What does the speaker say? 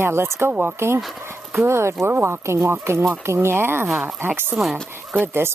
Yeah, let's go walking. Good. We're walking, walking, walking. Yeah, excellent. Good. This.